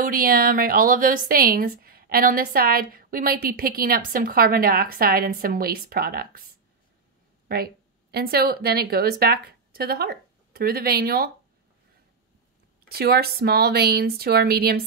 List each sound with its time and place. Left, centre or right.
0.0 s a woman's voice: right
12.8 s a woman's voice: right